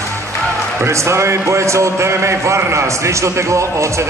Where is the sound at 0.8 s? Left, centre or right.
Right.